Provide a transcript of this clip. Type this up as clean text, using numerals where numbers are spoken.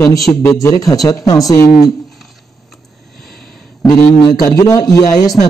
Championship bedzere khachat nangsin. Diring Kargilo EIS na.